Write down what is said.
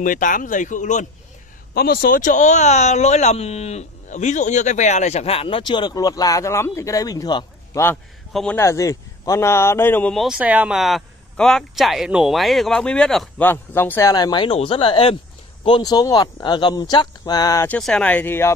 18 dày khự luôn. Có một số chỗ lỗi lầm, ví dụ như cái vè này chẳng hạn, nó chưa được luột là cho lắm thì cái đấy bình thường. Vâng, không vấn đề gì. Còn đây là một mẫu xe mà các bác chạy nổ máy thì các bác mới biết được. Vâng, dòng xe này máy nổ rất là êm, côn số ngọt, gầm chắc. Và chiếc xe này thì